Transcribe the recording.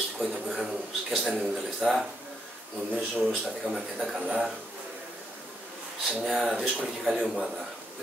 Που είχαν και στα 90 λεπτά, νομίζω σταθήκαμε αρκετά καλά σε μια δύσκολη και καλή ομάδα.